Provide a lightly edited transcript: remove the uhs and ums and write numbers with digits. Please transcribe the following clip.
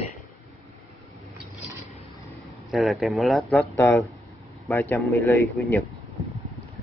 Đây là cây mỏ lết Lotter 300mm của Nhật.